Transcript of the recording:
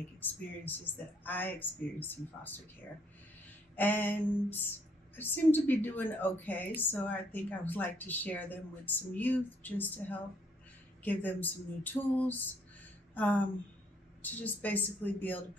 Experiences that I experienced in foster care. And I seem to be doing okay, so I think I would like to share them with some youth just to help give them some new tools to just basically be able to